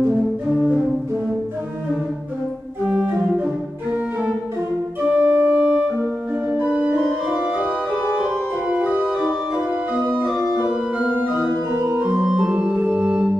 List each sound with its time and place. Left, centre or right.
5.0 s music: right
6.5 s organ: centre
7.0 s organ: centre
8.6 s organ: centre
10.2 s organ: centre
11.1 s organ: centre
11.7 s organ: right
12.3 s organ: centre